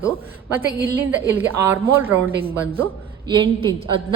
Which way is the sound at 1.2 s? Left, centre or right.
Centre.